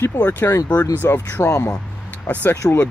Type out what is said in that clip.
People are carrying burdens of trauma, a sexual